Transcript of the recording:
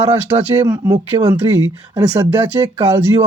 महाराष्ट्राचे मुख्यमंत्री आणि सध्याचे काळजी.